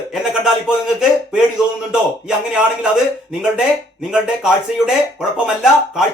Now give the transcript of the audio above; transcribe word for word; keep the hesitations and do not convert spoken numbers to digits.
എന്നെ കണ്ടാൽ ഇപ്പോൾ നിങ്ങൾക്ക് പേടി തോന്നുന്നുണ്ടോ? ഈ അങ്ങനെയാണെങ്കിൽ അത് നിങ്ങളുടെ നിങ്ങളുടെ കാഴ്ചയുടെ കുഴപ്പമല്ല. കാഴ്ച.